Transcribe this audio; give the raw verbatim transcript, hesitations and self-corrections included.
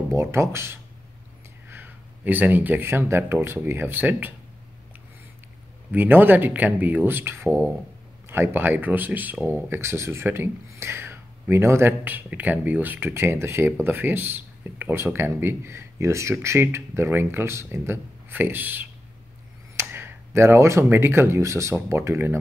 Botox is an injection, that also we have said. We know that it can be used for hyperhidrosis or excessive sweating. We know that it can be used to change the shape of the face. It also can be used to treat the wrinkles in the face. There are also medical uses of botulinum.